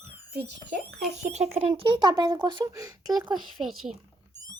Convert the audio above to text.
Widzicie? A jak się przekręci, to bez głosu tylko świeci.